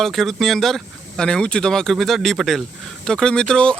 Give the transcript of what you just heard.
ખેડૂતની અંદર અને હું છું તમારો ખેડૂત મિત્ર ડી પટેલ. તો ખેડૂત મિત્રો,